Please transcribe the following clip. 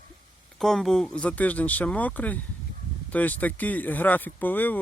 Ком був за тиждень ще мокрий, тобто такий графік поливу.